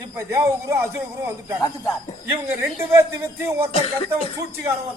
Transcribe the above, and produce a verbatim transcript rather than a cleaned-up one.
இப்ப தேவகுரு அசுரகுரு வந்துட்டாங்க. வந்துட்டார். இவங்க ரெண்டு பேர்த்து வித்தையும் ஒருத்தர் கத்தவன் சூழ்ச்சிக்காரன்.